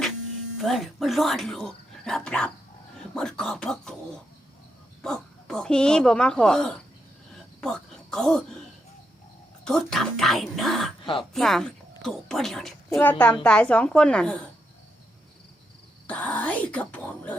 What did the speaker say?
มันนอนอยู่หลับๆมันก็พักตูปอกปอก ผีบ่มาขอ เออปอกเขาทดทำใจนะ ครับ ค่ะ ถูกปะเนี่ย ที่ว่าตามตายสองคนนั่น ตายกระป๋องเล